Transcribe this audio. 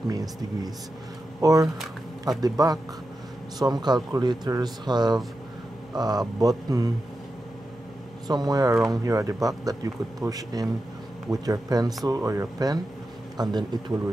Means degrees. Or at the back, some calculators have a button somewhere around here at the back that you could push in with your pencil or your pen, and then it will.